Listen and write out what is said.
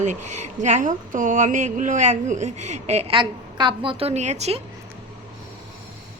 যাই হোক, তো আমি এগুলো এক কাপ মতো নিয়েছি।